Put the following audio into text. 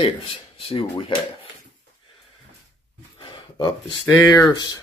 See what we have. Up the stairs.